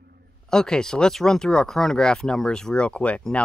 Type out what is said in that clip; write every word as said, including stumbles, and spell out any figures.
Okay, so let's run through our chronograph numbers real quick. Now,